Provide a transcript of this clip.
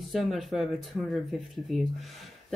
So much for over 250 views.